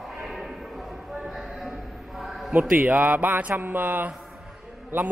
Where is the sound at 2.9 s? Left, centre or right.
Right.